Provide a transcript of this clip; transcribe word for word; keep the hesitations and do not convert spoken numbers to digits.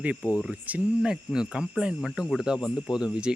இப்போ ஒரு சின்ன கம்ப்ளைண்ட் மட்டும் கொடுத்தா வந்து போதும் விஜய்.